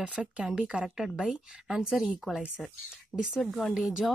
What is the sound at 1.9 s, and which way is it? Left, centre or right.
Speech, centre.